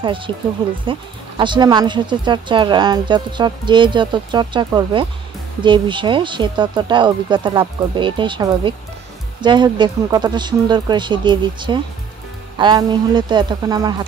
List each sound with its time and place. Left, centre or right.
0.3 s speech: centre